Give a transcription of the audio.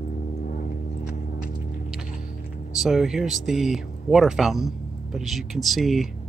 So here's the water fountain, but as you can see,